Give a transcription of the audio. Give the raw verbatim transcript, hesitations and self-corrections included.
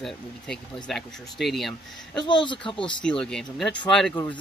That will be taking place at Acrisure Stadium, as well as a couple of Steeler games. I'm going to try to go.